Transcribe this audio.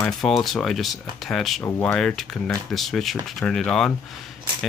My fault, so I just attached a wire to connect the switch or to turn it on.